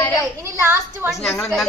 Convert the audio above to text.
ഇനി last one. ഞങ്ങൾ.